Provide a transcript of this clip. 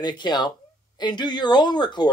An account and do your own recording.